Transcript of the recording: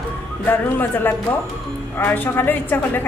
দারুণ মজা লাগবো। আর সকালেও ইচ্ছা করলে।